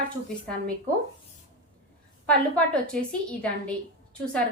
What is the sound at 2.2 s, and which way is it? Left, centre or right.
A woman's voice, centre.